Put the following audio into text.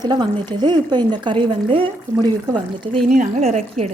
வந்துட்டுது. இப்போ இந்த கறி வந்து முடிவுக்கு வந்துட்டுது. இனி நாங்கள் இறக்கி.